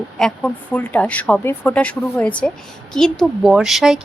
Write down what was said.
এখন ফুলটা সবে ফোটা শুরু হয়েছে, কিন্তু বর্ষায়।